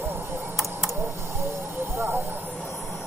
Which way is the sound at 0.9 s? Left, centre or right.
Right.